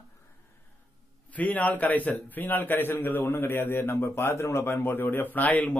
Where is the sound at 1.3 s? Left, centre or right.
Centre.